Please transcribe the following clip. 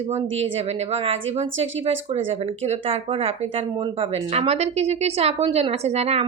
জীবন দিয়ে যাবেন এবং আজীবন স্যাক্রিফাইস করে যাবেন, কিন্তু তারপর আপনি তার মন পাবেন না। আমাদের কিছু কিছু আপনজন আছে যারা।